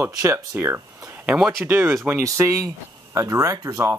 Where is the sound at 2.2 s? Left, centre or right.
Right.